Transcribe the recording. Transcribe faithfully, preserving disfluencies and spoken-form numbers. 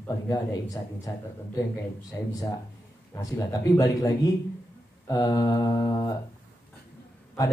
Paling nggak ada insight-insight tertentu yang kayak saya bisa ngasih lah. Tapi balik lagi, uh, pada.